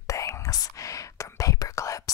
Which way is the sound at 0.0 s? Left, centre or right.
Left.